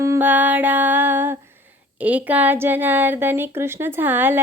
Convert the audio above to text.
बाडा. एका जनार्दनी कृष्ण झाला.